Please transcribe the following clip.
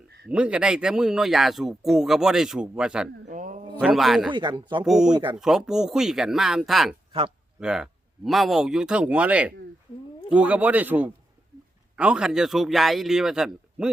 มึงก็ได้แต่มึงเนาะยาสูบ กูก็บ่ได้สูบว่าซั่น เพิ่นว่าน่ะ สองปู่คุยกัน สองปู่คุยกัน สองปู่คุยกันมาอำทาง ครับ เออ มาเว้าอยู่เทิงหัวเลย กูก็บ่ได้สูบ เอา คันจะสูบยาอีหลีว่าซั่น มึง